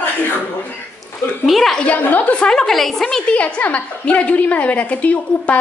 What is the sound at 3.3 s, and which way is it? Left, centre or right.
A woman's voice, left.